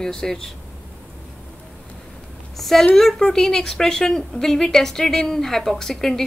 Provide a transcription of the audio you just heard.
Usage. Cellular protein expression will be tested in hypoxic condition.